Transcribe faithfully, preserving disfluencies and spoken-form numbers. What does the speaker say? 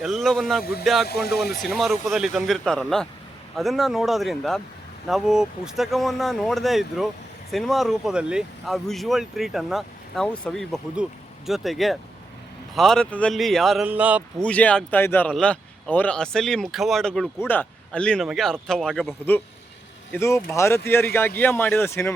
ಎಲ್ಲವನ್ನ ಗುಡ್ಡೆ ಹಾಕ್ಕೊಂಡು ಒಂದು ಸಿನಿಮಾ ರೂಪದಲ್ಲಿ ತಂದಿರ್ತಾರಲ್ಲ, ಅದನ್ನು ನೋಡೋದ್ರಿಂದ ನಾವು ಪುಸ್ತಕವನ್ನು ನೋಡದೇ ಇದ್ದರೂ ಸಿನಿಮಾ ರೂಪದಲ್ಲಿ ಆ ವಿಜುವಲ್ ಟ್ರೀಟನ್ನು ನಾವು ಸವಿಬಹುದು. ಜೊತೆಗೆ ಭಾರತದಲ್ಲಿ ಯಾರೆಲ್ಲ ಪೂಜೆ ಆಗ್ತಾ ಇದ್ದಾರಲ್ಲ, ಅವರ ಅಸಲಿ ಮುಖವಾಡಗಳು ಕೂಡ ಅಲ್ಲಿ ನಮಗೆ ಅರ್ಥವಾಗಬಹುದು. ಇದು ಭಾರತೀಯರಿಗಾಗಿಯೇ ಮಾಡಿದ ಸಿನಿಮಾ.